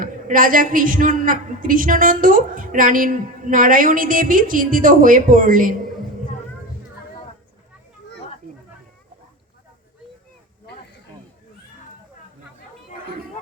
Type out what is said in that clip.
রাজা কৃষ্ণনন্দ, রানী নারায়ণী দেবী চিন্তিত হয়ে পড়লেন।